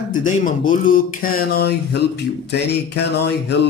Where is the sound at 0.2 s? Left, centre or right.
Left.